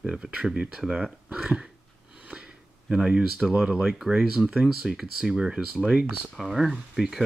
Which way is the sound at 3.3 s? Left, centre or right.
Centre.